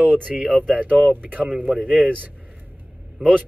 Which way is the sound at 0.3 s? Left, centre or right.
Right.